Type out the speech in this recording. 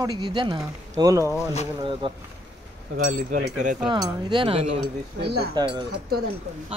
ನೋಡಿ, ಇದೇನಾ? ಇವನು ಅಲ್ಲಿ ಅಲ್ಲಿದ್ವಲ್ಲ ಕೆರೆ ಹತ್ರ. ಹಾಂ, ಇದೇನಾ? ಇದೇ ನೋಡಿದ್ದು, ಇಷ್ಟೇ ಬೆಟ್ಟ ಇರೋದು. ಹತ್ತೋದು ಅನ್ಕೊಂಡು.